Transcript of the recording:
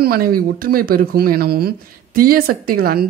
மனைவி ஒற்றுமை பெருகும் எனவும் தீய சக்திகள்.